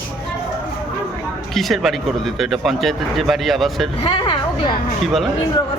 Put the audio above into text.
কিসের বাড়ি করে দিত এটা? পঞ্চায়েতের যে বাড়ি আবাসের? হ্যাঁ, ওগুলা। কি বলে? ইন্দিরা।